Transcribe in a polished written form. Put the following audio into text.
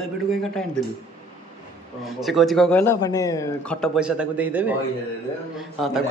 ଏବେଠୁ କାହିଁ ଖଟ ଆଣିଦେଲୁ? ସେ କହୁଛି କ'ଣ କହିଲ, ମାନେ ଖଟ ପଇସା ତାକୁ ଦେଇଦେବେ। ହଁ, ତାକୁ।